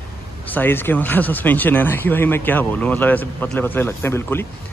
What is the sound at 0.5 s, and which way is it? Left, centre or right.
Speech, centre.